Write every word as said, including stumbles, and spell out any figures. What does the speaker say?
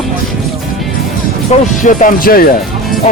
Cóż się tam dzieje?